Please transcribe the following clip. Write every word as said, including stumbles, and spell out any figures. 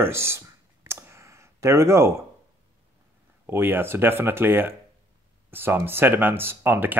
There we go. Oh yeah, so definitely some sediments on the